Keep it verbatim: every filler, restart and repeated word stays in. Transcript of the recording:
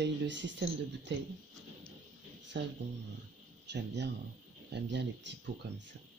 Le système de bouteilles. Ça, bon, euh, j'aime bien, hein. J'aime bien les petits pots comme ça.